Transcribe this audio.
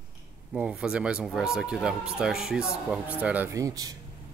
Bom, vou fazer mais um verso aqui da Hoopstar X com a Hoopstar A20.